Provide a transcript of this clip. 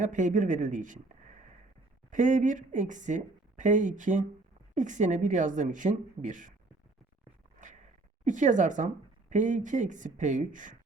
P1 verildiği için. P1 eksi P2, x yerine 1 yazdığım için 1. 2 yazarsam P2 eksi P3.